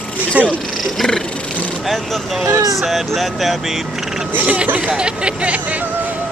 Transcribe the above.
And the Lord said, let there be. Like that.